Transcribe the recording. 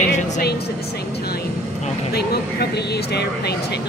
Airplanes at the same time. Okay. They probably used airplane technology.